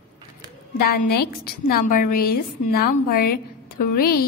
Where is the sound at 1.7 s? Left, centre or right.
Left.